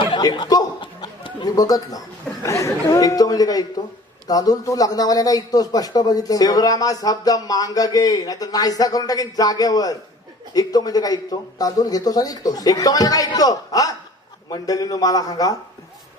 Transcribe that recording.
ऐकतो. मी बघत ना. ऐकतो म्हणजे काय ऐकतो? तांदूळ तू लग्नावाल्यांना ऐकतो, स्पष्ट बघितलं. शिवरामा शब्द मांग घे, नाही तर नाहीसा करून टाकीन जागेवर. ऐकतो म्हणजे काय ऐकतो? तांदूळ घेतोस आणि ऐकतोस. ऐकतो म्हणजे काय ऐकतो? हा मंडळीनं मला सांगा.